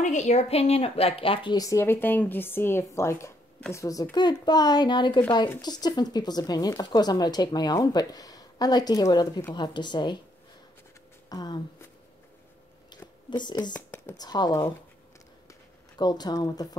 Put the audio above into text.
Want to get your opinion, like after you see everything, do you see if like this was a good buy, not a good buy, just different people's opinion. Of course, I'm going to take my own, but I like to hear what other people have to say. It's hollow, gold tone with the